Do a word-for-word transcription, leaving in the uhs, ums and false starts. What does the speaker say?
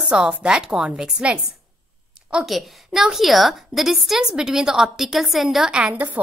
Of that convex lens. Okay, now here the distance between the optical center and the